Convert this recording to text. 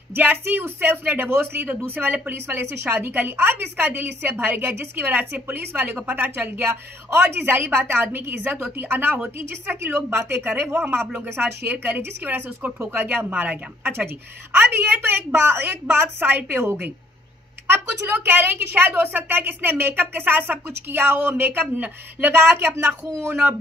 जैसी उससे उसने डिवोर्स ली तो दूसरे वाले पुलिस वाले से शादी कर ली। अब इसका दिल इससे भर गया, जिसकी वजह से पुलिस वाले को पता चल गया। और जी जाहिर बात है, आदमी की इज्जत होती, अना होती, जिस तरह की लोग बातें कर रहे हैं वो हम आप लोगों के साथ शेयर करें, जिसकी वजह से उसको ठोका गया, मारा गया। अच्छा जी, अब ये तो एक बात साइड पे हो गई। अब कुछ लोग कह रहे हैं कि शायद हो सकता है कि इसने मेकअप के साथ सब कुछ किया हो, मेकअप लगा के अपना खून और